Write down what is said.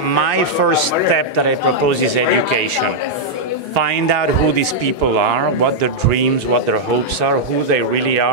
My first step that I propose is education. Find out who these people are, what their dreams, what their hopes are, who they really are.